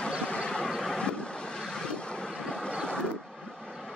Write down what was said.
(no speech)